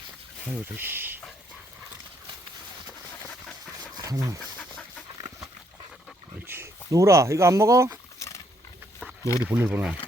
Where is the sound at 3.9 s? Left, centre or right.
Right.